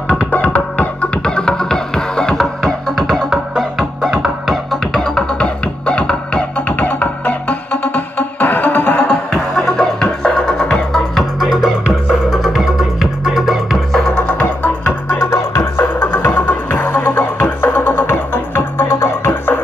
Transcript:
(no speech)